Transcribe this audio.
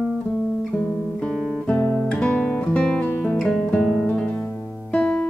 (no speech)